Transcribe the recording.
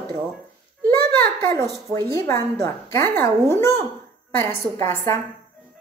Otro, la vaca los fue llevando a cada uno para su casa.